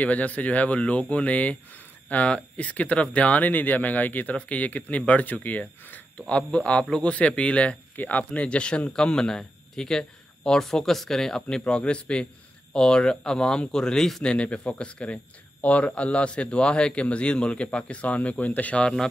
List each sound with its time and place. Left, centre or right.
0.0 s speech: left